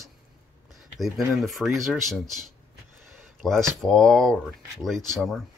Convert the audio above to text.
They've been in the freezer since last fall or late summer.